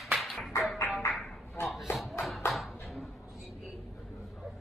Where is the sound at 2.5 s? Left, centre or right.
Centre.